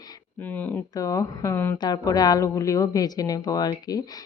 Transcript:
তো তারপরে আলুগুলিও ভেজে নেব আর কি।